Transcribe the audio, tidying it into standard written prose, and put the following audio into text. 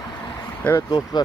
Evet dostlar.